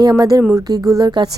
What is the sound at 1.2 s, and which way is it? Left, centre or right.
Speech, right.